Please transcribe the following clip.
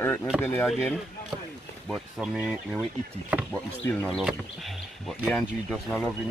Hurt my belly again, but so me will eat it, but me still not love it. But the Angie just not love it.